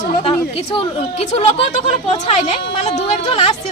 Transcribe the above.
কিছু কিছু লোকও তখন পৌঁছায় নাই, মানে দু একজন আসছে।